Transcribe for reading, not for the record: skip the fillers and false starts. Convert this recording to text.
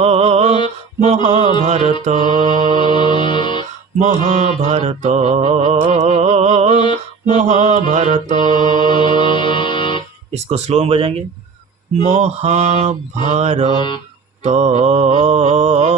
Mahabharat Mahabharat Mahabharat. इसको slow में बजाएंगे। महाभारत।